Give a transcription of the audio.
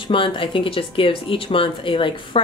Month. I think it just gives each month a like fresh